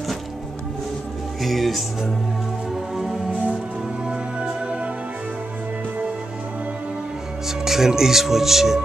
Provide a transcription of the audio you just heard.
Some Clint Eastwood shit.